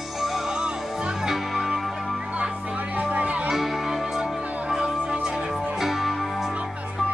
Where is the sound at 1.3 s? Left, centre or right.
Centre.